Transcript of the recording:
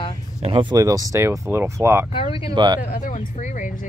And hopefully they'll stay with the little flock. How are we going to let the other ones free range?